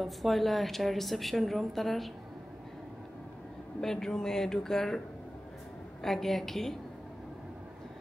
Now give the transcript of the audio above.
পয়লা একটা reception room তারার, বেডরুমে ঢুকার আগে একই।